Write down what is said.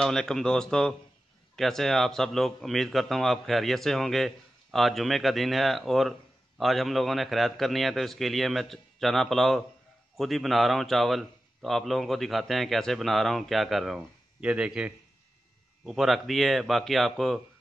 अस्सलाम दोस्तों, कैसे हैं आप सब लोग। उम्मीद करता हूँ आप खैरियत से होंगे। आज जुमे का दिन है और आज हम लोगों ने खैरात करनी है, तो इसके लिए मैं चना पुलाव ख़ुद ही बना रहा हूँ, चावल। तो आप लोगों को दिखाते हैं कैसे बना रहा हूँ, क्या कर रहा हूँ। ये देखें, ऊपर रख दिए है, बाकी आपको।